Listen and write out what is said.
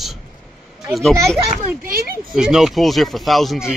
There's no pools here for thousands of